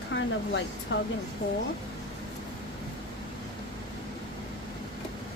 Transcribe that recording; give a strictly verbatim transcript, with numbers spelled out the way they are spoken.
Kind of like tug and pull.